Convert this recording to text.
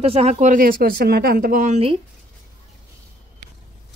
సహా కూర చేసుకోవచ్చు అనమాట, అంత బాగుంది.